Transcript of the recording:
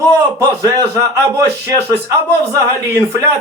Або пожежа, або ще щось, або взагалі інфляція.